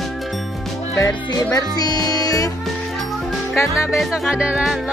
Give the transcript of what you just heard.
Bersih-bersih. Karena besok adalah.